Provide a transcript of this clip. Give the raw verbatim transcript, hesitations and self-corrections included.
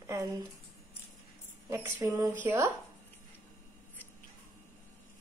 And next we move here.